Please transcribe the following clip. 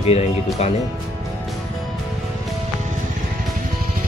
इनकी दुकान है।